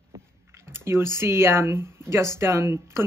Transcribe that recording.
You'll see just